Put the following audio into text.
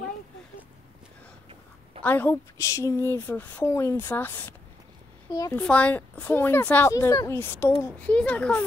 I hope she never finds us and finds out that we stole her.